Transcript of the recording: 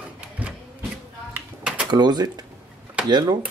Close it. Yellow.